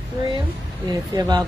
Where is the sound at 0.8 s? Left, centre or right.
Centre.